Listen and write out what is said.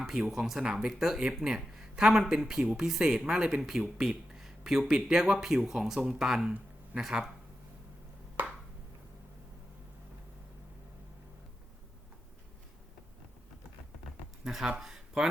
ผิวของสนามเวกเตอร์ F เนี่ยถ้ามันเป็นผิวพิเศษมากเลยเป็นผิวปิด ผิวปิดเรียกว่าผิวของทรงตันนะครับ เพราะ